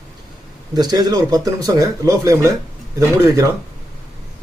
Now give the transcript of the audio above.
இந்த ஸ்டேஜில் ஒரு 10 நிமிஷங்க லோ ஃப்ளேமில் இதை மூடி வைக்கிறோம்.